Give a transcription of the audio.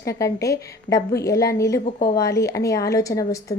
కంటే డబ్బు ఎలా నిలుపుకోవాలి అనే ఆలోచన వస్తుంది.